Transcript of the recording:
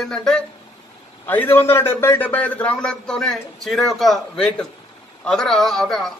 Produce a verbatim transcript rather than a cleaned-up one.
ఏంటంటే ఐదు వందల డెబ్బై డెబ్బై ఐదు గ్రాములతోనే చీర యొక్క వెయిట్. అదర అద.